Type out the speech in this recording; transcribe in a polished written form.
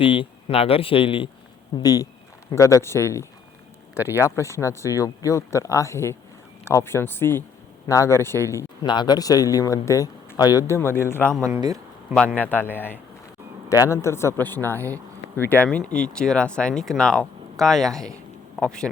C नागर शैली, D Gadag शैली. तर या प्रश्नाचं योग्य उत्तर आहे ऑप्शन सी नागर शैली. नागर शैलीमध्ये अयोध्येमधील राम मंदिर बांधण्यात आले आहे. त्यानंतरचा प्रश्न आहे, व्हिटॅमिन ईचे रासायनिक नाव काय आहे? ऑप्शन.